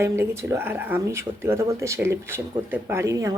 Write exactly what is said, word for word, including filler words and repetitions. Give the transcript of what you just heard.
লেগেছিলো। আর আমি সত্যি কথা বলতে সেলিব্রেশন করতে পারিনি। আমার।